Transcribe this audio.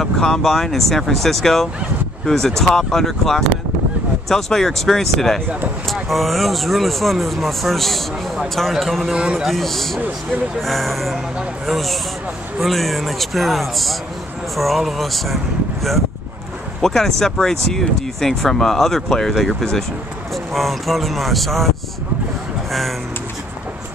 Combine in San Francisco, who is a top underclassman. Tell us about your experience today. It was really fun. It was my first time coming to one of these, and it was really an experience for all of us. And yeah. What kind of separates you, do you think, from other players at your position? Probably my size and